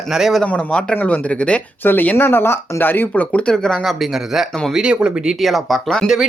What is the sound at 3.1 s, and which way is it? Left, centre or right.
Speech, left.